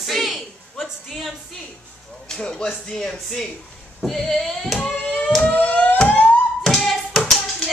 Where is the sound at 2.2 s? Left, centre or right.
Centre.